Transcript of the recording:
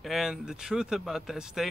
And the truth about that statement